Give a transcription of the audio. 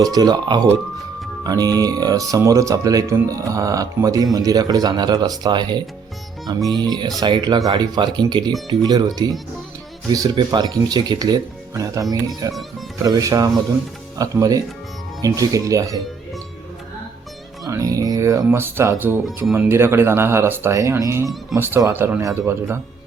पोचलेलो आहोत आणि समोरच आपल्याला इथून हा आतमध्ये मंदिराकडे जाणारा रस्ता आहे. आम्ही साईडला गाडी पार्किंग केली, टू व्हीलर होती. 20 रुपये पार्किंगचे घेतलेत आणि आता आम्ही प्रवेशामधून आतमध्ये एंट्री केलेली आहे. आणि मस्त मंदिराकडे जाणारा हा रस्ता आहे आणि मस्त वातावरण आहे आजूबाजूला.